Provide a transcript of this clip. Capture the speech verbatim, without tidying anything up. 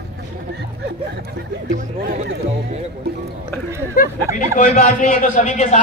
बीड़ी कोई बात नहीं है, तो सभी के साथ।